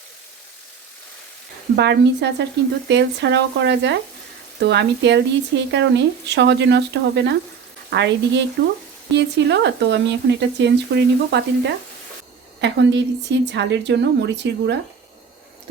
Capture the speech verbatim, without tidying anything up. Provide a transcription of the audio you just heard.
Burmese আচার কিন্তু তেল ছাড়াও করা যায়, তো আমি তেল দিয়েছি এই কারণে সহজে নষ্ট হবে না। আর এদিকে একটু গিয়েছিল, তো আমি এখন এটা চেঞ্জ করে নিব পাতিলটা। এখন দিয়ে দিচ্ছি ঝালের জন্য মরিচের গুঁড়া। তো।